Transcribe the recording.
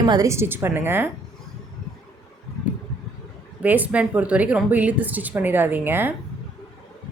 மாதிரி ஸ்டிச் பண்ணுங்கள். Waste pant பொறுத்த வரைக்கும் ரொம்ப இழுத்து ஸ்டிச் பண்ணிடாதீங்க.